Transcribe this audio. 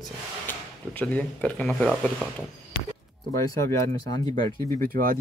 तो चलिए करके मैं फिर आपको दिखाता हूँ। तो भाई साहब यार निसान की बैटरी भी भिजवा दी।